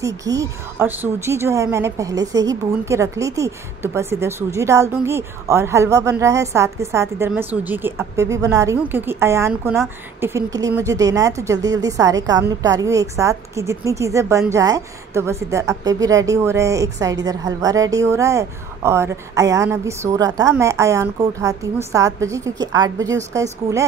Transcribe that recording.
घी और सूजी जो है मैंने पहले से ही भून के रख ली थी, तो बस इधर सूजी डाल दूंगी। और हलवा बन रहा है साथ के साथ इधर मैं सूजी के अप्पे भी बना रही हूँ, क्योंकि अयान को ना टिफ़िन के लिए मुझे देना है, तो जल्दी जल्दी सारे काम निपटा रही हूँ एक साथ कि जितनी चीज़ें बन जाएँ। तो बस इधर अप्पे भी रेडी हो रहे हैं, एक साइड इधर हलवा रेडी हो रहा है। और अयान अभी सो रहा था, मैं अयान को उठाती हूँ 7 बजे, क्योंकि 8 बजे उसका स्कूल है।